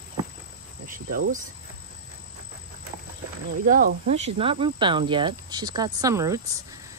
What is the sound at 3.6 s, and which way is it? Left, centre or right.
Speech, right.